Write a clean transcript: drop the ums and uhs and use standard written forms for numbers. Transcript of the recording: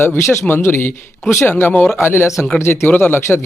विशेष मंजुरी. कृषी हंगामावर आलेल्या संकटाची तीव्रता लक्षात.